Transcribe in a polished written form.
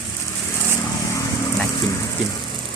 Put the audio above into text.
น่ากินน่ากิน